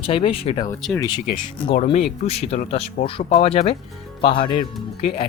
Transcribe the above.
চাইবে সেটা হচ্ছে ঋষিকেশ। গরমে একটু শীতলতার স্পর্শ পাওয়া যাবে, পাহাড়ের বুকে।